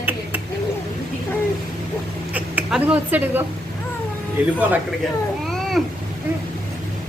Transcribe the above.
అదిగో వచ్చాడు, ఇదిగో. వెళ్ళిపోవాలి అక్కడికే.